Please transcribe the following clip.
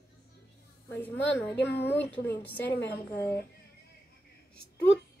Mas, mano, ele é muito lindo. Sério mesmo, galera. Se tu